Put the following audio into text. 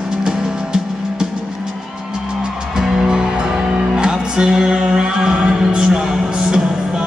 After I traveled so far.